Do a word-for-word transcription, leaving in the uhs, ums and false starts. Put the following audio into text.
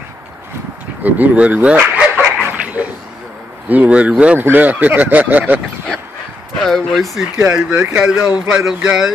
The Buddha ready rock. Buddha ready rumble now. Hey, boy, see Caddy, man. Caddy don't play them games.